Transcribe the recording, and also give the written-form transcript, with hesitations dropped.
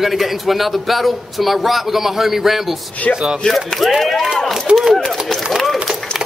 We're going to get into another battle. To my right, we got my homie Rambles. What's up? Yeah.